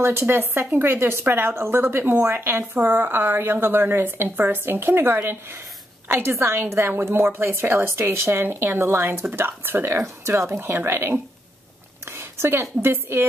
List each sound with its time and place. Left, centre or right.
0.0 s a woman's voice: right
9.9 s a woman's voice: right
10.6 s a woman's voice: right